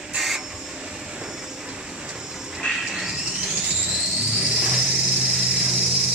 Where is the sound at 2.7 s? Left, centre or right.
Centre.